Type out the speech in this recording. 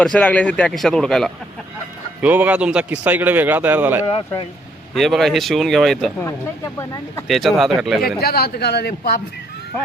वर्ष लागले असेल त्या किस्स्यात हुडकायला. हो बघा, तुमचा किस्सा इकडे वेगळा तयार झालाय. हे बघा, हे शिवून घ्यावा इथं. त्याच्यात हात घातलेला त्याने. त्याच्यात हात घालाले पाप.